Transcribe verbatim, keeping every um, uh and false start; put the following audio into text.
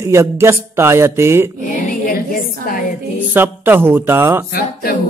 यज्ञस्तायते सप्तहोता।